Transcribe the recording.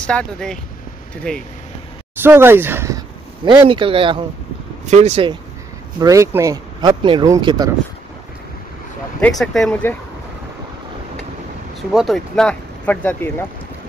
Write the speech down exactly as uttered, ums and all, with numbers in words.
Start the day today. So guys, मैं निकल गया हूँ फिर से ब्रेक में अपने रूम की तरफ। तो आप देख सकते हैं मुझे, सुबह तो इतना फट जाती है ना।